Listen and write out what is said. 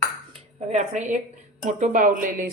હવે આપણે એક મોટો બાઉલ લઈ લઈશું.